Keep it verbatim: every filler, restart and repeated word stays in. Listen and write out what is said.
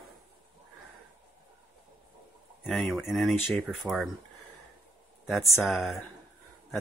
In any, in any shape or form. That's, uh,